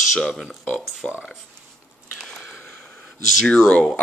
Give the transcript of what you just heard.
7, up 5. 0.